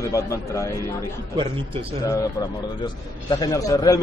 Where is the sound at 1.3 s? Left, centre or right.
Right.